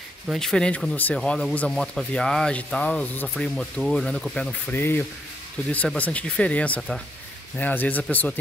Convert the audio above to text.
Então é diferente quando você roda, usa a moto para viagem e tal, usa freio motor, anda com o pé no freio, tudo isso é bastante diferença, tá? Né? Às vezes a pessoa tem